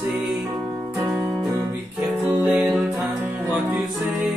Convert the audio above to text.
Say. Oh, be careful, little tongue, what you say.